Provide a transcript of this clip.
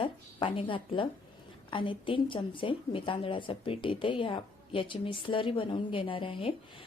पाणी घातलं आणि 3 चमचे मी तांदळाचं पीठ इथे याची मी स्लरी बनवून घेणार आहे.